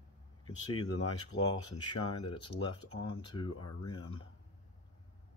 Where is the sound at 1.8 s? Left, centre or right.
Centre.